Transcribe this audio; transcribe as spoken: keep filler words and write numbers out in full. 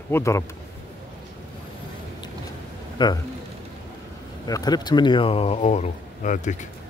وضرب آه قريب ثمانية اورو هذيك.